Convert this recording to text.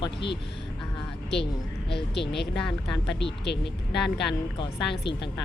ที่ เก่งในด้านการประดิษฐ์เก่งในด้านการก่อสร้างสิ่งต่างๆ